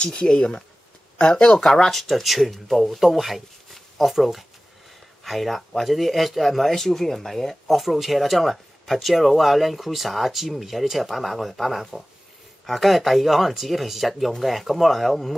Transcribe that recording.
GTA 咁啦。一個 garage 就全部都係 off road 嘅，係啦，或者啲 S 唔係 SUV 唔係嘅 off road 車啦，即係可能 Pajero 啊、Land Cruiser 啊、Jimny 啊啲車就擺埋一個，擺埋一個。嚇，跟住第二個可能自己平時日用嘅，咁可能有五。